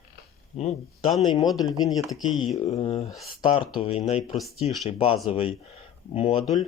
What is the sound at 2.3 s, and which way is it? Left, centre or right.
Speech, centre.